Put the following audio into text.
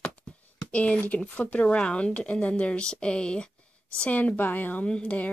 And you can flip it around, and then there's a sand biome there.